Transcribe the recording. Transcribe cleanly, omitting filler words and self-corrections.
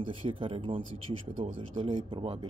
De fiecare glonț 15-20 de lei, probabil.